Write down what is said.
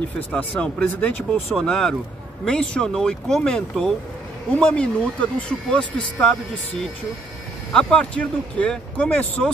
Manifestação, o presidente Bolsonaro mencionou e comentou uma minuta de um suposto estado de sítio, a partir do que começou.